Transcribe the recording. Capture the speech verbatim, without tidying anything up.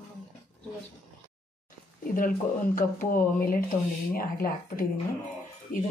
ಇದರಲ್ಲಿ ಒಂದು ಕಪ್ಪು ಮಿಲೆಟ್ ತೊಗೊಂಡಿದ್ದೀನಿ, ಆಗಲೇ ಹಾಕ್ಬಿಟ್ಟಿದ್ದೀನಿ. ಇದು.